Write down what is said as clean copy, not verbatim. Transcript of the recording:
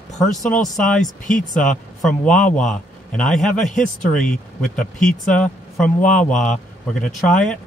Personal size pizza from Wawa. And I have a history with the pizza from Wawa. We're going to try it.